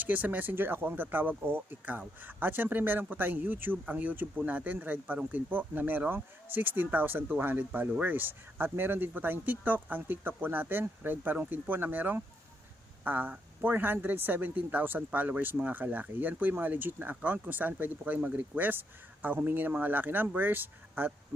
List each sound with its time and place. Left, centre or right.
0.0 s speech: right